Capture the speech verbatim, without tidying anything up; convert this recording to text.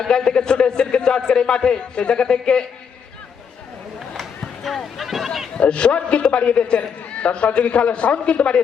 টাঙ্গাইল থেকে ছুটে এসেছেন কিন্তু আজকের এই মাঠে, সেই জায়গা থেকে সোহান কিন্তু বাড়িয়ে দিয়েছেন, তার সহযোগী খেলা শাওন কিন্তু বাড়িয়ে।